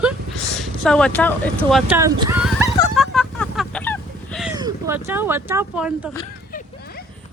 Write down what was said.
So watch out, it's watch out. Watch out, watch out, Ponto.